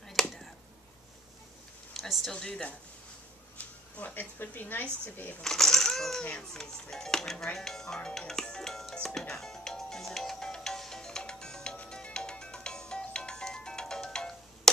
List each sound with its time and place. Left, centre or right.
0.1 s a sound: centre
2.0 s a sound: centre
2.3 s a woman's voice: centre
3.5 s speech: left
5.4 s a child's voice: centre
8.9 s music: centre